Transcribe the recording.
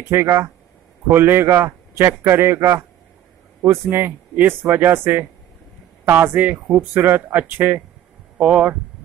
देखेगा, खोलेगा, चेक करेगा। उसने इस वजह से ताज़े, खूबसूरत, अच्छे और।